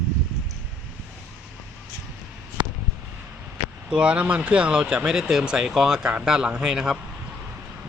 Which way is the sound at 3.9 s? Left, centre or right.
Centre.